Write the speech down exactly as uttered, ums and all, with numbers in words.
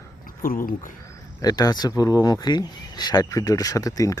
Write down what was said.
পূর্বমুখী। এটা হচ্ছে পূর্বমুখী, ষাট ফিট রোডের সাথে তিন।